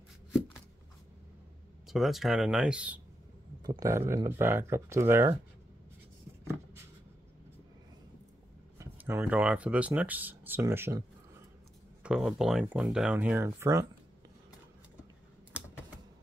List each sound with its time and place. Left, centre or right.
1.9 s speech: centre
8.7 s speech: centre